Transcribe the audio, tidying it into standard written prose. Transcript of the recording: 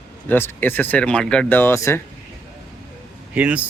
Just SS এর mudguard দেওয়া আছে, হিন্স।